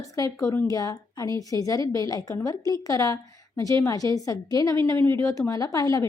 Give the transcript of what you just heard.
Subscribe करून घ्या आणि शेजारील बेल आयकॉनवर क्लिक करा, म्हणजे माझे सगळे नवीन नवीन व्हिडिओ तुम्हाला पाहायला भेटतील.